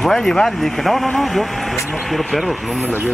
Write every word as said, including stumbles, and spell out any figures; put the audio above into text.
Voy a llevar. Y le dije, no, no, no, yo, yo no quiero perros, no me la llevo.